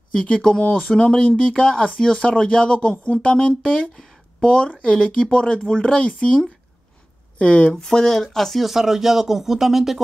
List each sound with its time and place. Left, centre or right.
0.1 s speech: centre
7.7 s speech: centre